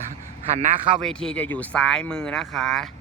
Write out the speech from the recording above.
หันหน้าเข้าเวทีจะอยู่ซ้ายมือนะคะ